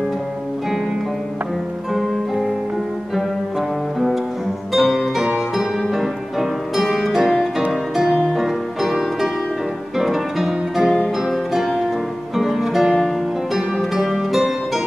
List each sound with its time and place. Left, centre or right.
2.0 s music: centre
4.7 s music: centre
9.9 s guitar: centre
11.2 s music: centre